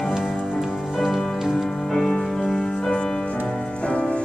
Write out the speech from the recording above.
(no speech)